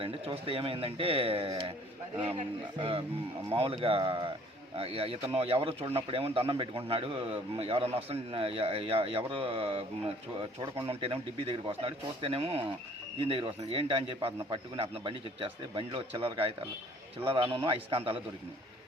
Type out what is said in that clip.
అండి. చూస్తే ఏమైందంటే మామూలుగా ఇతను ఎవరు చూడనప్పుడు ఏమో దండం పెట్టుకుంటున్నాడు, ఎవరన్నా వస్తున్న ఎవరు చూడకుండా ఉంటేనేమో డిబ్బీ దగ్గరికి వస్తున్నాడు, చూస్తేనేమో దీని దగ్గరికి వస్తున్నాడు. ఏంటి అని చెప్పి అతను పట్టుకుని అతను బండి చెక్ చేస్తే బండిలో చిల్లర కాగితాలు, చిల్లర అను అయస్కాంతాలు దొరికినాయి.